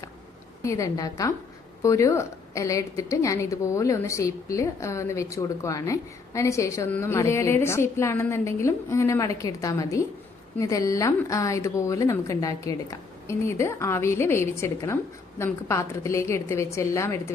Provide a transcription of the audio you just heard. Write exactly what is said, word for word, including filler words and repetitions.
ഇതുണ്ടാക്കാം. ഇപ്പോൾ ഒരു ഇല എടുത്തിട്ട് ഞാൻ ഇതുപോലെ ഒന്ന് ഷേപ്പിൽ ഒന്ന് വെച്ച് കൊടുക്കുവാണ്. അതിനുശേഷം ഒന്ന് ഇലയുടെ ഷേപ്പിലാണെന്നുണ്ടെങ്കിലും ഇങ്ങനെ മടക്കിയെടുത്താൽ മതി. ഇനി ഇതെല്ലാം ഇതുപോലെ നമുക്ക് ഉണ്ടാക്കിയെടുക്കാം. ഇനി ഇത് ആവിയിൽ വേവിച്ചെടുക്കണം. നമുക്ക് പാത്രത്തിലേക്ക് എടുത്ത് വെച്ച് എല്ലാം എടുത്ത്.